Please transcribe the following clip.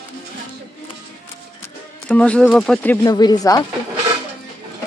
Це, можливо, потрібно вирізати.